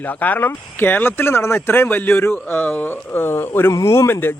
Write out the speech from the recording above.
കാരണം കേരളത്തിൽ നടന്ന ഇത്രയും വലിയൊരു ഒരു മൂവ്മെൻറ്റ്,